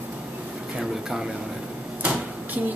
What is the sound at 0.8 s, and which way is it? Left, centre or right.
Speech, centre.